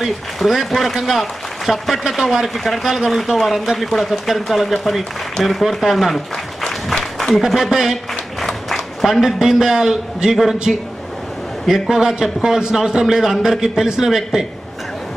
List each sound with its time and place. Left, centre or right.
0.0 s speech: centre
6.6 s a sound: centre
8.1 s applause: centre
9.2 s a man's voice: centre
10.7 s a man's voice: centre